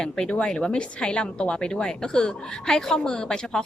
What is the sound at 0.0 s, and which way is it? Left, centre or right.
A woman's voice, centre.